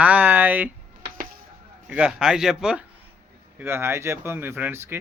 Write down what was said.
Hi, ఇక hi చెప్పు, ఇక హాయ్ చెప్పు మీ ఫ్రెండ్స్కి.